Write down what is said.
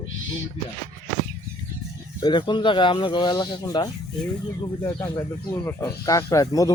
এটা কোন জায়গায় আপনার এলাকা কোনটা? এই যে গোবিন্দা কাকরাইলের পূর্ব পাশে। কাকরাইদ মধু।